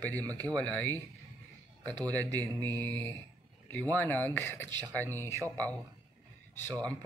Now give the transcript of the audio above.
Pwede maghiwalay. Katulad din ni Liwanag at saka ni Siopaw. So, ang